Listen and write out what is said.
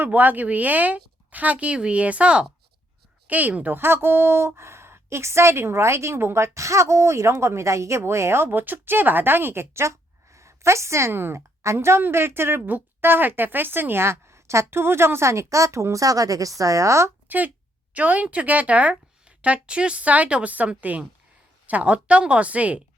뭐 하기 위해? 타기 위해서 게임도 하고 exciting riding, 뭔가를 타고 이런 겁니다. 이게 뭐예요? 뭐 축제 마당이겠죠? Fasten, 안전벨트를 묶다 할 때 fasten이야. 자, to부정사니까 동사가 되겠어요. To join together the two sides of something. 자, 어떤 것이